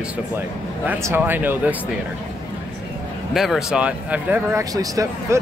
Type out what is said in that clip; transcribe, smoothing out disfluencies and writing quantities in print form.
Used to play. That's how I know this theater. Never saw it. I've never actually stepped foot